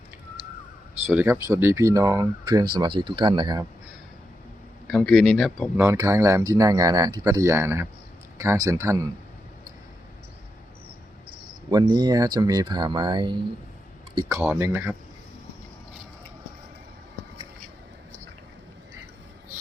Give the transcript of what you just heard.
สวัสดีครับ สวัสดีพี่น้องเพื่อนสมาชิกทุกท่านนะครับ ค่ำคืนนี้นะครับผมนอนค้างแรมที่หน้างานนะที่พัทยานะครับ ข้างเซ็นทรัล วันนี้นะจะมีผ่าไม้ อีกขอหนึ่งนะครับ